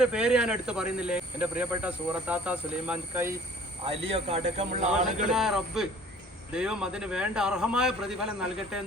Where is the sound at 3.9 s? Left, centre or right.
Centre.